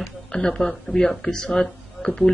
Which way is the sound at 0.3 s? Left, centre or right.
Centre.